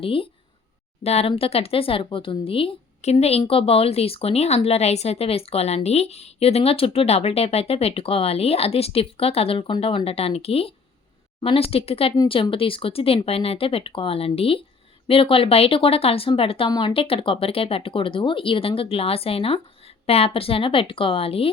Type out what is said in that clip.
దారంతో కడితే సరిపోతుంది. కింద ఇంకో బౌల్ తీసుకొని అందులో రైస్ అయితే వేసుకోవాలండి. ఈ విధంగా చుట్టూ డబుల్ టేప్ అయితే పెట్టుకోవాలి, అది స్టిఫ్గా కదలకుండా ఉండటానికి. మనం స్టిక్ కట్టిన చెంబు తీసుకొచ్చి దీనిపైన అయితే పెట్టుకోవాలండి. మీరు ఒకవేళ బయట కూడా కలసం పెడతాము అంటే ఇక్కడ కొబ్బరికాయ పెట్టకూడదు. ఈ విధంగా గ్లాస్ అయినా పేపర్స్ అయినా పెట్టుకోవాలి.